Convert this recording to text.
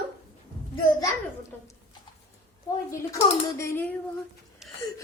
Gözler mi vurdun? Vay delikanlı deli var.